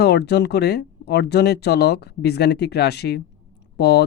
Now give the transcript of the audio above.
অর্জনের চলক, বীজগাণিতিক রাশি, পদ।